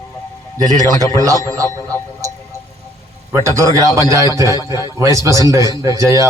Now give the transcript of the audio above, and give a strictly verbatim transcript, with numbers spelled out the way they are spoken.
ജലീൽ കണക്കപ്പിള്ള, വെട്ടത്തൂർ ഗ്രാമപഞ്ചായത്ത് vice president Jaya.